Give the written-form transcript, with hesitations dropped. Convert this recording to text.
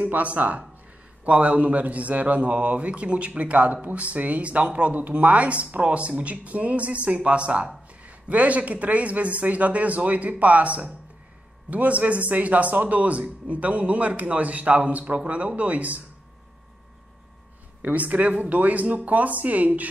Passar. Qual é o número de 0 a 9 que multiplicado por 6 dá um produto mais próximo de 15 sem passar? Veja que 3 vezes 6 dá 18 e passa. 2 vezes 6 dá só 12. Então, o número que nós estávamos procurando é o 2. Eu escrevo 2 no quociente.